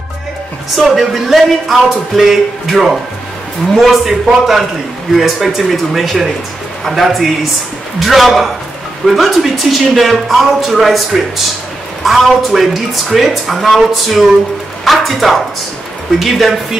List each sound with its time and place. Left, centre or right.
0.8 s a man's voice: centre